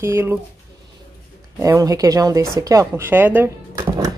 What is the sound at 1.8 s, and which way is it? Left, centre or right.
Speech, right.